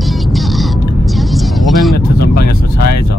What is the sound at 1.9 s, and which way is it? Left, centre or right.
Vehicle, left.